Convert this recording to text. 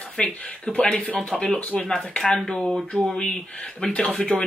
I think you could put anything on top, it looks always nice. A candle, jewelry. When you take off your jewelry.